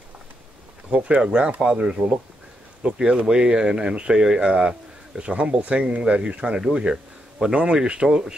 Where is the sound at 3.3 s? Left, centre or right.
Centre.